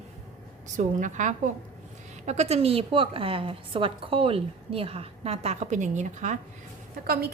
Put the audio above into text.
สูงนะคะ พวก แล้วก็จะมีพวก svartkål นี่ค่ะ หน้าตาเขาเป็นอย่างนี้นะคะ แล้วก็มี